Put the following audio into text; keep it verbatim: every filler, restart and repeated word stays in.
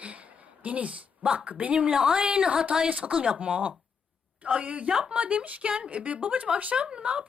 Deniz bak benimle aynı hatayı sakın yapma. Ay, yapma demişken e, babacığım akşam ne